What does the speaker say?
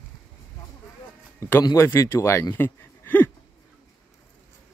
Cấm quay phim chụp ảnh.